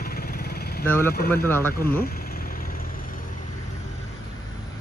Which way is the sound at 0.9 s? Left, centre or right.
Centre.